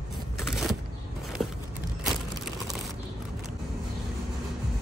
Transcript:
(no speech)